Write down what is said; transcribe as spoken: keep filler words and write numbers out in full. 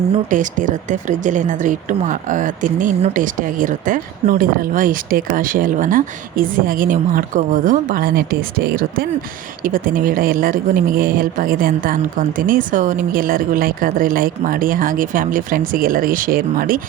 ಇನ್ನೂ ಟೇಸ್ಟ್ ಇರುತ್ತೆ. ಫ್ರಿಜ್ಜಲ್ಲಿ ಏನಾದರೂ ಇಟ್ಟು ಮಾ ತಿನ್ನಿ, ಇನ್ನೂ ಟೇಸ್ಟಿಯಾಗಿರುತ್ತೆ. ನೋಡಿದ್ರಲ್ವ, ಇಷ್ಟೇ ಕಾಶಿ ಹಲ್ವನ ಈಸಿಯಾಗಿ ನೀವು ಮಾಡ್ಕೋಬೋದು, ಭಾಳನೇ ಟೇಸ್ಟಿಯಾಗಿರುತ್ತೆ. ಇವತ್ತಿನ ವಿಡಿಯೋ ಎಲ್ಲರಿಗೂ ನಿಮಗೆ ಹೆಲ್ಪ್ ಆಗಿದೆ ಅಂತ ಅಂದ್ಕೊತೀನಿ. ಸೊ ನಿಮಗೆಲ್ಲರಿಗೂ ಲೈಕ್ ಆದರೆ ಲೈಕ್ ಮಾಡಿ, ಹಾಗೆ ಫ್ಯಾಮಿಲಿ ಫ್ರೆಂಡ್ಸಿಗೆ ಎಲ್ಲರಿಗೆ ಶೇರ್ ಮಾಡಿ.